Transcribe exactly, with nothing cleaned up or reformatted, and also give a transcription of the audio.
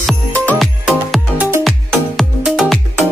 (no speech)